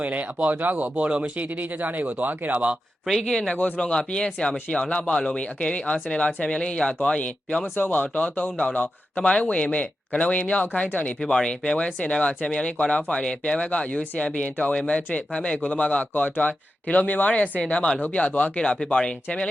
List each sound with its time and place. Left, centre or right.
0.0 s speech: right
1.5 s speech: right
3.1 s speech: centre
3.5 s speech: left
7.8 s speech: left
18.5 s speech: centre